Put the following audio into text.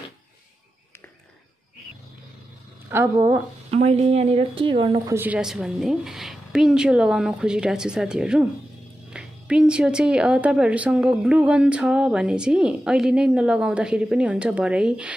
अब मैले यहाँनिर के गर्न खोजिरहेको छु भने पिन्चियो लगाउन खोजिरहेको छु साथीहरू। पिन्चियो चाहिँ तपाईहरुसँग ग्लुगन छ भने चाहिँ अहिले नै नलगाउँदाखेरि पनि हुन्छ, भरै।